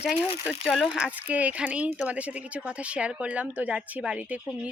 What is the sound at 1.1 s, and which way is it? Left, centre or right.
Speech, right.